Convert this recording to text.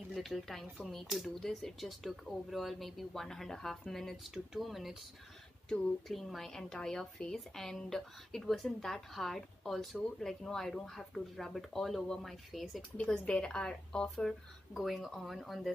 Little time for me to do this. It just took overall maybe 1.5 minutes to 2 minutes to clean my entire face, and it wasn't that hard also. Like, you know, I don't have to rub it all over my face because there are offer going on on this.